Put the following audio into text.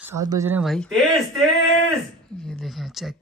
7 बज रहे हैं भाई। तेज तेज। ये देखें, चेक।